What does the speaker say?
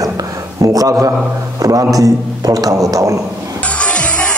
Muuqaalka runaantii hortaan wada daawano.